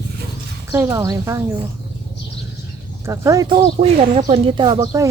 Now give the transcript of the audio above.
เคยเว้าให้ฟังอยู่ ก็เคยโทรคุยกันกับเพิ่นอยู่แต่ว่าบ่เคย